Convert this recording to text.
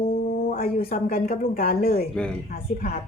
อายุส่ำกันกับลุงการเลย แม่น 55